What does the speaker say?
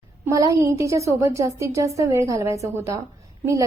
मलाही तिच्यासोबत जास्तीत जास्त वेळ घालवायचा होता. मी.